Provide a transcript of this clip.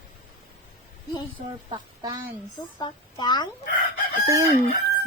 Surfactants. Surfactant. Ito yung